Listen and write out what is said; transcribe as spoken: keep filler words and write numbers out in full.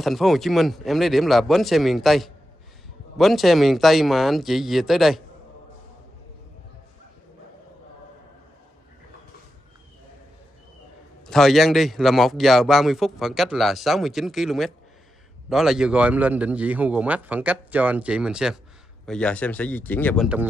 Thành phố Hồ Chí Minh, em lấy điểm là bến xe miền Tây. Bến xe miền Tây mà anh chị về tới đây. Thời gian đi là một giờ ba mươi phút, khoảng cách là sáu mươi chín ki lô mét. Đó là vừa rồi em lên định vị Google Maps khoảng cách cho anh chị mình xem. Bây giờ xem sẽ di chuyển vào bên trong.